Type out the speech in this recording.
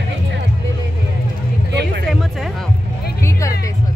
घातलेले हे आहे. दोन्ही सेमच आहे. हा, ही करते.